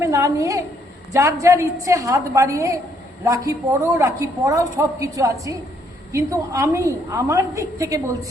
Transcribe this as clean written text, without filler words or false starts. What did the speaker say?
না নিয়ে যার যার ইচ্ছে হাত বাড়িয়ে রাখি পরো, রাখি পরাও, সব কিছু আছি। কিন্তু আমি আমার দিক থেকে বলছি।